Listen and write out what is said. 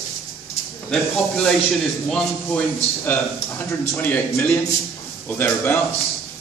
Their population is 128 million or thereabouts.